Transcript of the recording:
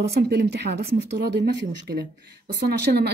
رسمت بالامتحان رسم افتراضي ما في مشكلة، بس أنا عشان لما.